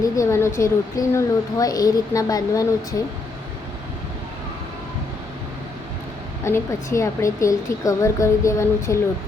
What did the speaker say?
દેવાનો છે. રોટલીનો લોટ હોય એ રીતના બાંધવાનો છે અને પછી આપણે તેલથી કવર કરી દેવાનું છે લોટ.